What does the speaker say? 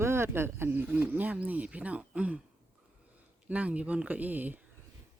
บิดละอันยามนี่พี่น้องนั่งอยู่บนเก้าอี้